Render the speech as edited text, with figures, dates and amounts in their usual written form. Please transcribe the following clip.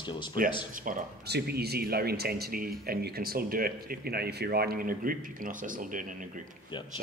Sprints. Yeah, spot on. Super easy, low intensity, and you can still do it. If you're riding in a group, you can also still do it in a group. Yeah.